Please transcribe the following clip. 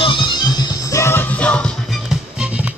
Сделать все.